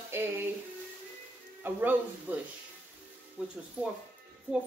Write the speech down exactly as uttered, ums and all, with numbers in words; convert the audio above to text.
A, a rose bush, which was four, four.